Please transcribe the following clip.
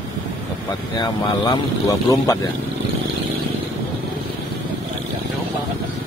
Tepatnya malam 24 ya.